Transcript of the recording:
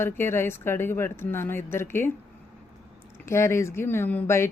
వరకే రైస్ కడిగి పెడుతున్నాను ఇద్దరికి క్యారేజ్కి. మేము బయట.